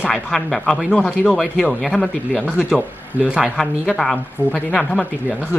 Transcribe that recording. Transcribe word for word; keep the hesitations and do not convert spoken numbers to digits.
สายพันธุ์แบบ albino tuxedo white tail อย่างเงี้ยถ้ามันติดเหลืองก็คือจบ หรือสายพันธุ์นี้ก็ตาม full platinum ถ้ามันติดเหลืองก็คือ